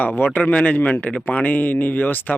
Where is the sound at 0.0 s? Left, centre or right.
Left.